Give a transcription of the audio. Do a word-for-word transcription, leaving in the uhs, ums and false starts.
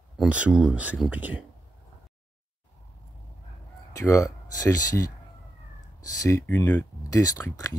En dessous, c'est compliqué. Tu vois, celle-ci, c'est une destructrice.